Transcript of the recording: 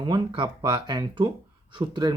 N1 kappa N2 সূত্রের।